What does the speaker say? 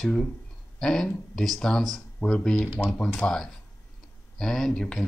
2, and distance will be 1.5. And you can